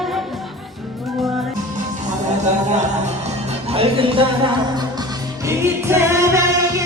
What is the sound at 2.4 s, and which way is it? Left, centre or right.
Music, right.